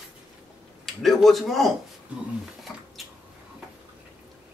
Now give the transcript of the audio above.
Do what you want. Mm-mm.